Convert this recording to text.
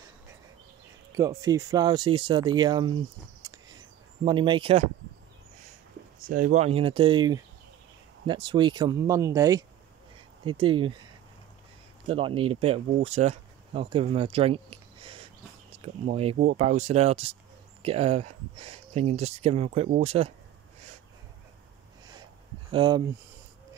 Got a few flowers. These are the moneymaker. So what I'm going to do next week on Monday, they do look like need a bit of water. I'll give them a drink. It's got my water barrels today. I'll just get a thing and just give them a quick water.